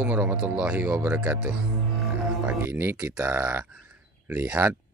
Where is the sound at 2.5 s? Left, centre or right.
Right.